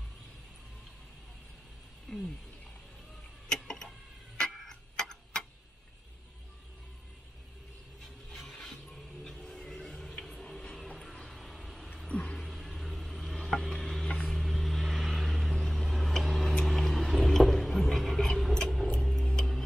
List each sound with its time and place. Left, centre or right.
2.0 s speech: centre
3.5 s tick-tock: centre
8.3 s music: centre
11.2 s a sound: centre
12.1 s a sound: centre
12.4 s a sound: centre
14.0 s mechanisms: centre
14.3 s vehicle: centre
18.9 s music: centre